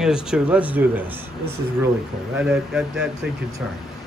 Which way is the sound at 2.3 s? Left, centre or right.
Centre.